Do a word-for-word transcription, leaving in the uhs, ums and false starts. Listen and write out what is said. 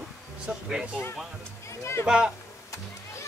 Set. Ripuh mah. Coba.